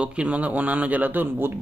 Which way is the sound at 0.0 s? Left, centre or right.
Centre.